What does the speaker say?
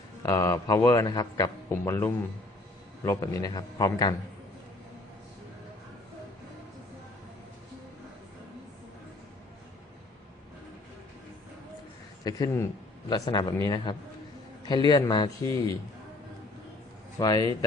Power นะครับ กับปุ่ม volume ลบแบบนี้นะครับ พร้อมกัน จะขึ้นลักษณะแบบนี้นะครับ ให้เลื่อนมาที่ ไว้